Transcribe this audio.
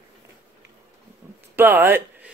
But